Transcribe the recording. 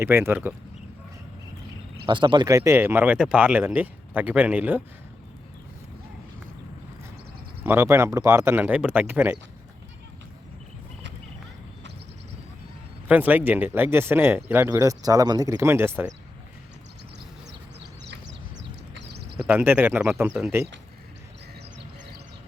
అయిపోయేంత వరకు. First of all ఇక్కడైతే మరవైతే పారలేదండి, తగ్గిపోయిన నీళ్ళు. మరొకపైన అప్పుడు పారుతానంటే ఇప్పుడు తగ్గిపోయినాయి. ఫ్రెండ్స్ లైక్ చేయండి, లైక్ చేస్తేనే ఇలాంటి వీడియోస్ చాలామందికి రికమెండ్ చేస్తారు. తంతి అయితే కట్టినారు, మొత్తం తంతి.